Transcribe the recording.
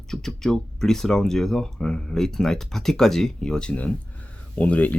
쭉쭉쭉 블리스 라운지에서 late night 파티까지 이어지는 오늘의.